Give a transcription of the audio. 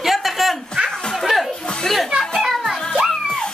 やったくん。